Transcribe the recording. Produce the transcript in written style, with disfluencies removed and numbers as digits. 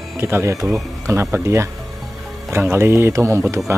Kita lihat dulu kenapa dia, barangkali itu membutuhkan.